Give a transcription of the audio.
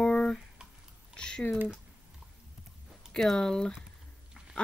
Portugal.